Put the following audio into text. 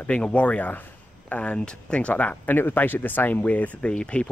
Being a warrior and things like that. And it was basically the same with the people.